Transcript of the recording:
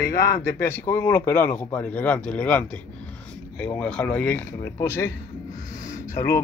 Elegante, pe, así comemos los peruanos, compadre. Elegante, elegante. Ahí vamos a dejarlo ahí, que repose. Saludos.